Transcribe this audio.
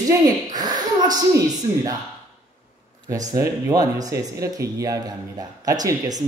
예수쟁이의 큰 확신이 있습니다. 그것을 요한 1서에서 이렇게 이야기합니다. 같이 읽겠습니다.